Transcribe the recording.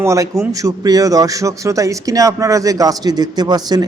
আলাইকুম সুপ্রিয় দর্শক শ্রোতা, স্ক্রিনে আপনারা যে গাছটি দেখতে পাচ্ছেন।